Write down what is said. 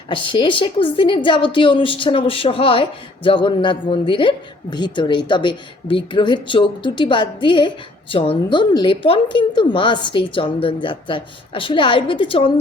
আর শেষ 21 দিনের যাবতীয় অনুষ্ঠান অবশ্য হয় জগন্নাথ মন্দিরের ভিতরেই। তবে বিগ্রহের চোখ দুটি বাদ দিয়ে চন্দন লেপন কিন্তু মাস্ট এই চন্দন যাত্রায়। আসলে আয়ুর্বেদে চন্দন